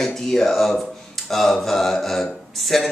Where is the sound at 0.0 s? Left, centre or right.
Centre.